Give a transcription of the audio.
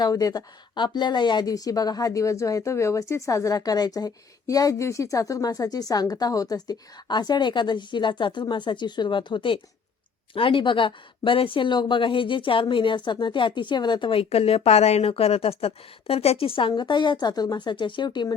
जाऊ देता आपल्याला या दिवशी बघा हा दिवस जो आहे तो व्यवस्थित साजरा करायचा आहे. याच दिवशी चातुर्मासाची सांगता होत असते. आषाढ एकादशीला चातुर्मासाची सुरुवात होते. आणि बघा बरेचसे लोक बघा हे जे 4 महिने असतात ना ते अतिशय व्रत वैकल्य पारायण करत असतात. तर त्याची सांगता या चातुर्मासाच्या शेवटी.